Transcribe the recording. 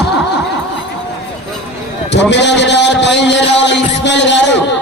9వ జత వారు బయలుదేరాలి ఇస్మాయిల్ గారు.